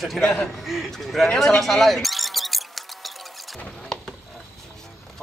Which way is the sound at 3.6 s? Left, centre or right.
Centre.